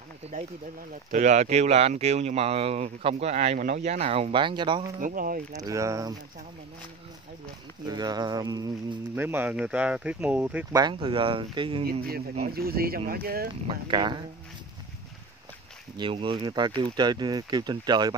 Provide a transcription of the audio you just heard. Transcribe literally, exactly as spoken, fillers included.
Từ đây thì đấy là, là thì uh, kêu là anh kêu nhưng mà không có ai mà nói giá nào bán giá đó. Đúng rồi, làm sao, thì, uh, làm sao mà nó, nó, nó được ít thì, uh, nếu mà người ta thiết mua thiết bán thì uh, cái ít phải có du gì trong đó chứ. Mặc cả nhiều người người ta kêu chơi kêu trên trời.